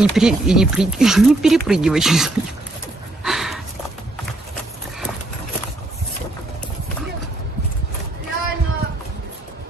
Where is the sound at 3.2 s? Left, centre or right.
Centre.